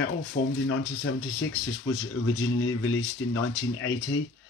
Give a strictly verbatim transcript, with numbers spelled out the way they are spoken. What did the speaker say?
Metal, formed in nineteen seventy-six. This was originally released in nineteen eighty.